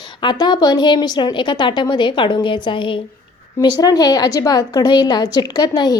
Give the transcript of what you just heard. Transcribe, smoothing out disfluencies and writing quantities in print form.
आता आपण हे मिश्रण एका ताटामध्ये काढून घ्यायचं आहे. मिश्रण हे अजिबात कढईला चिटकत नाही.